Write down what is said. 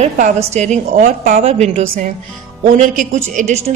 Power steering और power Windows हैं। Owner के कुछ एडिशनल।